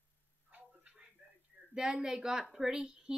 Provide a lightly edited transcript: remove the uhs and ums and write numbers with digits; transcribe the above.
Then they got pretty.